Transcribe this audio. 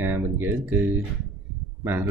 របស់យើងគឺបាទ។